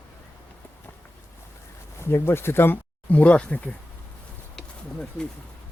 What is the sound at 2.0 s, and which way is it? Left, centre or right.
Speech, left.